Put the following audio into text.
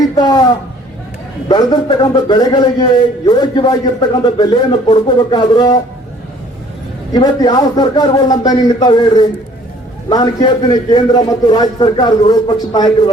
ರೈತ ಬೆಳೆದಿರ್ತಕ್ಕಂಥ ಬೆಳೆಗಳಿಗೆ ಯೋಗ್ಯವಾಗಿರ್ತಕ್ಕಂಥ ಬೆಲೆಯನ್ನು ಪಡ್ಕೋಬೇಕಾದ್ರ ಇವತ್ತು ಯಾವ ಸರ್ಕಾರಗಳು ನಮ್ಮ ಬೆನ್ನಿಗೆ ನಿಂತಾವ ಹೇಳ್ರಿ? ನಾನು ಕೇಳ್ತೀನಿ ಕೇಂದ್ರ ಮತ್ತು ರಾಜ್ಯ ಸರ್ಕಾರದ ವಿರೋಧ ಪಕ್ಷದ ನಾಯಕರು.